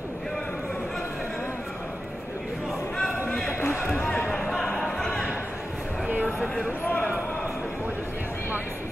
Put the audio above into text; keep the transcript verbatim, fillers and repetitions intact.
Да. Ну так не сюда. Я ее заберу сюда, ты ходишь, Макс.